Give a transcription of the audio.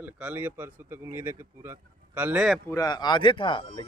कल या परसों तक उम्मीद है कि पूरा, कल है पूरा आधे था लेकिन।